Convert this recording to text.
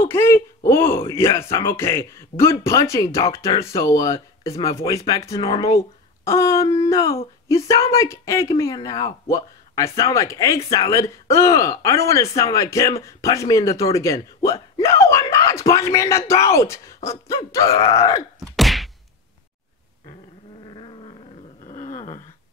Okay? Oh, yes, I'm okay. Good punching, doctor. So, is my voice back to normal? No. You sound like Eggman now. What? I sound like egg salad? Ugh, I don't want to sound like him. Punch me in the throat again. What? No, I'm not! Punch me in the throat!